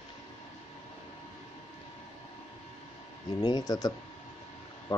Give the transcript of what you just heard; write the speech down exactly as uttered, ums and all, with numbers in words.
Ini tetap.